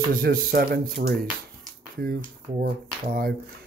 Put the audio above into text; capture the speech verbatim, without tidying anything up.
This is his seven threes. Two, four, five,